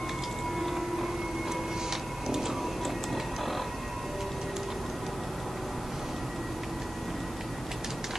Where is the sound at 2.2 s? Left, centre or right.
Centre.